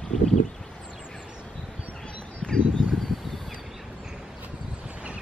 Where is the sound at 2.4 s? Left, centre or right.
Left.